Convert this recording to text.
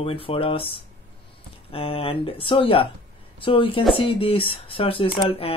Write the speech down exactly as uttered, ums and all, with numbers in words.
Moment for us. And so yeah, so you can see this search result.